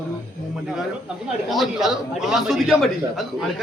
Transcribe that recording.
ഒരു മൂമെന്റ്. കാര്യം അത് ആസ്വദിക്കാൻ പറ്റിയില്ല. അത്.